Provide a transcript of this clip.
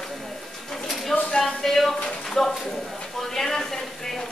Es decir, yo planteo dos puntos, podrían hacer tres.